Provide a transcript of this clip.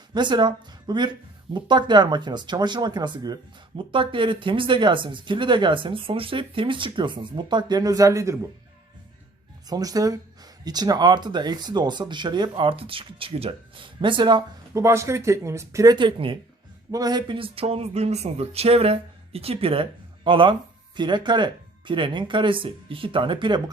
Mesela bu bir mutlak değer makinesi, çamaşır makinesi gibi. Mutlak değeri temiz de gelseniz, kirli de gelseniz sonuçta hep temiz çıkıyorsunuz. Mutlak değerin özelliğidir bu. Sonuçta hep içine artı da eksi de olsa dışarıya hep artı çıkacak. Mesela bu başka bir tekniğimiz, pire tekniği. Bunu hepiniz, çoğunuz duymuşsunuzdur. Çevre 2 pire, alan pire kare. Pirenin karesi. 2 tane pire. Bu